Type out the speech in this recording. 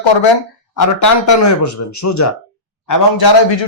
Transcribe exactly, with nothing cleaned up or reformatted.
করবেন, আরো টান টান হয়ে বসবেন সোজা। এবং যারা ভিডিও।